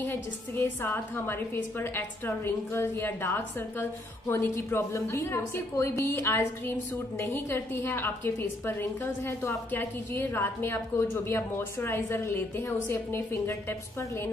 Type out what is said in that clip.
है, जिसके साथ हमारे फेस पर एक्स्ट्रा रिंकल या डार्क सर्कल होने की प्रॉब्लम भी हो सकती है। कोई भी ice cream suit नहीं करती है, आपके फेस पर रिंकल्स हैं, तो आप क्या कीजिए, रात में आपको जो भी आप मॉइस्चराइजर लेते हैं उसे अपने फिंगर टिप्स पर लेना।